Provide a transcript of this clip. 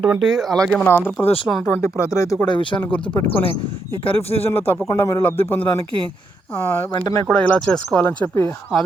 అలాగే మన ఆంధ్రప్రదేశ్లో ఉన్నటువంటి ప్రతి రైతు కూడా ఈ విషయాన్ని గుర్తుపెట్టుకొని ఈ ఖరీఫ్ సీజన్లో తప్పకుండా మీరు లబ్ధి పొందడానికి వెంటనే కూడా ఇలా చేసుకోవాలని చెప్పి.